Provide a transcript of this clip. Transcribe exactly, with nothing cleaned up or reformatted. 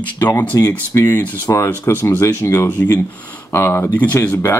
Daunting experience as far as customization goes. You can uh, you can change the back.